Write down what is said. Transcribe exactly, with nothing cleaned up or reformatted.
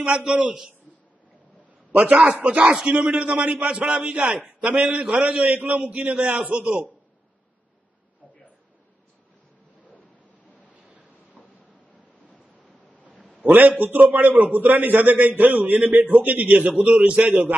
વાત કરું છું. પચાસ પચાસ કિલોમીટર તમારી પાછળ આવી જાય, તમે એને ઘરે જો એકલો મૂકીને ગયા હશો તો. ભલે કૂતરો પાડ્યો, પણ કૂતરાની સાથે કંઈક થયું, એને બે ઠોકી દીધી હશે, કૂતરો રિસાઈ ગયો.